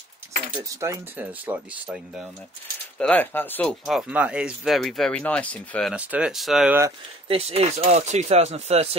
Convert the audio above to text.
Is that a bit stained here? Slightly stained down there. But there, that's all. Apart from that, it is very, very nice in fairness to it. So this is our 2013.